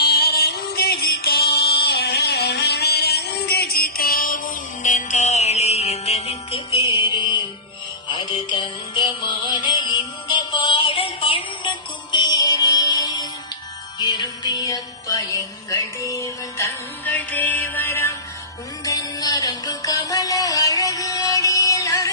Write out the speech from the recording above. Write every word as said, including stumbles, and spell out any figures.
ரங்கஜிதா ரங்கஜிதா உந்தன் தாளே எந்தனுக்கு பேரு, அது தங்கமான இந்த பாடல் பண்ணுக்கும் பேரு. எறும்பியப்பா எங்கள் தேவன் தங்கள் தேவராம், உந்தன் அரும்பு கமல அழகு அடியில்.